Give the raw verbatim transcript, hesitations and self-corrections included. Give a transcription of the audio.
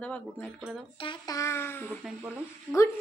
দাও, good night করে দাও। Tata. Good night বলো। গুড।